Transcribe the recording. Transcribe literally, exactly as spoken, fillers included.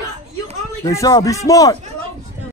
You only got Deshaun, be smart.